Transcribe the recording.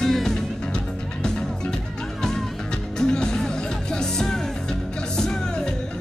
Pour être cassé, cassé.